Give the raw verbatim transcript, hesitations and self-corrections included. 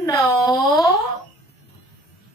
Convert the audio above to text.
No.